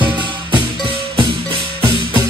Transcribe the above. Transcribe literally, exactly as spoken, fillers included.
(no speech)